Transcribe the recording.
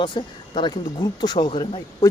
আছে, তারা কিন্তু গুরুত্ব সহকারে নাই। ওই।